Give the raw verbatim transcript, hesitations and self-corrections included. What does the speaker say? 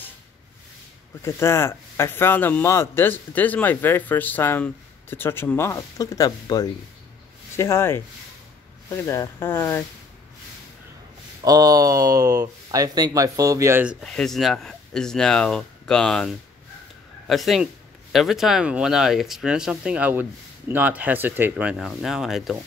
Look at that. I found a moth. This, this is my very first time to touch a moth. Look at that buddy. Say hi. Look at that. Hi. Oh, I think my phobia is, is now, is now gone. I think every time when I experience something, I would not hesitate right now. Now I don't.